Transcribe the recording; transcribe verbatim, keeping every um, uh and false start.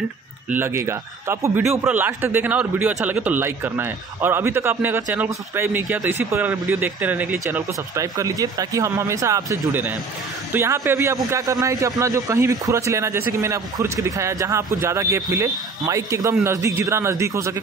लगेगा। तो आपको वीडियो पूरा लास्ट तक देखना और वीडियो अच्छा लगे तो लाइक करना है। और अभी तक आपने अगर चैनल को सब्सक्राइब नहीं किया तो इसी प्रकार का वीडियो देखते रहने के लिए चैनल को सब्सक्राइब कर लीजिए ताकि हम हमेशा आपसे जुड़े रहें। तो यहाँ पे अभी आपको क्या करना है कि अपना जो कहीं भी खुरच लेना, जैसे कि मैंने आपको खुरच के दिखाया, जहाँ आपको ज़्यादा गैप मिले माइक के एकदम नज़दीक, जितना नज़दीक हो सके।